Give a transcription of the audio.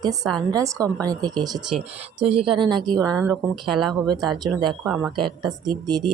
Sunrise company থেকে এসেছে। তো সেখানে নাকি নানান রকম খেলা হবে, তার জন্য দেখো আমাকে একটা স্লিপ দিয়ে।